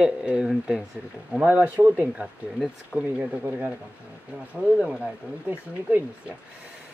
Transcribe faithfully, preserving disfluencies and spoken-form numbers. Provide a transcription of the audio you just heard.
えー、運転すると。お前は商店かっていうね、ツッコミがところがあるかもしれないけど、まあ、そうでもないと運転しにくいんですよ。